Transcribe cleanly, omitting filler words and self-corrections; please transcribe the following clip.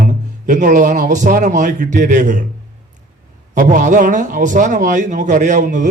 എന്നുള്ളതാണ് അവസാനമായി കിട്ടിയ രേഖകൾ. അപ്പോൾ അതാണ് അവസാനമായി നമുക്കറിയാവുന്നത്.